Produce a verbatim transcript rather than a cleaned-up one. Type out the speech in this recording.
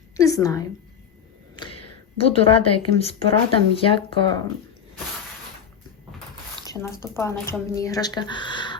Не знаю. Буду рада якимсь порадам, як. Чи наступає на чому мені іграшка.